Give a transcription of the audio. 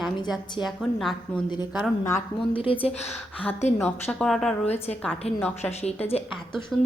আমি যাচ্ছি এখন নাট মন্দিরে, কারণ নাট মন্দিরে যে হাতে নকশা করাটা রয়েছে, কাঠের নকশা, সেইটা যে এত সুন্দর।